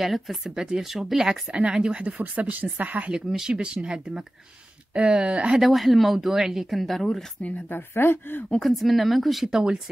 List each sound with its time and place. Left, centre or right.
0.0 s speech: centre
1.5 s speech: centre
2.0 s speech: right
3.1 s speech: centre
5.6 s speech: centre
6.8 s speech: centre
7.4 s speech: left
7.7 s speech: left
8.5 s speech: centre